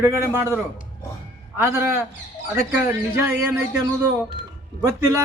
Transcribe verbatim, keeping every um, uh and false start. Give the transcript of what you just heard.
ಬಿಡುಗಡೆ ಮಾಡಿದ್ರು. ಆದ್ರೆ ಅದಕ್ಕೆ ನಿಜ ಏನೈತೆ ಅನ್ನೋದು ಗೊತ್ತಿಲ್ಲ.